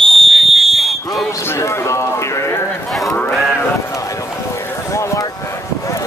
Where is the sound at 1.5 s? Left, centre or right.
Left.